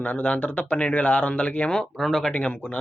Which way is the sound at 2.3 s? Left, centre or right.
Left.